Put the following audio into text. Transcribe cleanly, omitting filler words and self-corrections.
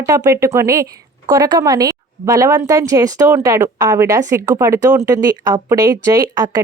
పెట్టుకొని కొరకమని బలవంతం చేస్తూ ఉంటాడు. ఆవిడ సిగ్గుపడుతూ ఉంటుంది. అప్పుడే జై అక్కడి.